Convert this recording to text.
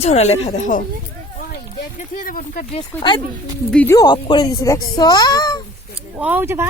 ঝরা লেখা দেখো। ভিডিও অফ করে দিছি, দেখছো? ও যে।